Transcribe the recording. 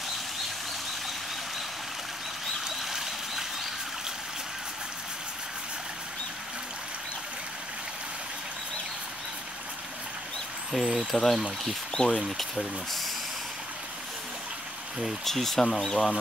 ただいま岐阜公園に来ております。小さな小川の